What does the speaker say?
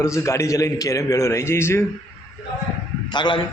ગાડી ચલાવીને કેરમ ભેળો રહી જઈશ. થાક લાગે.